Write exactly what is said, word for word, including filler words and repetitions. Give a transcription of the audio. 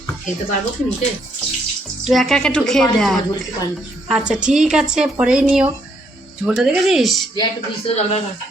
খেতে পারবো কি মুখে? তুই একা একা একটু খেয়ে দেখ। ঝোল একটু পানি। আচ্ছা ঠিক আছে, পরেই নিও। ঝোলটা দেখেছিস? একটু পিস জল।